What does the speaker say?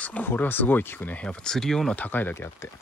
これはすごい効くね。やっぱ釣り用のは高いだけあって。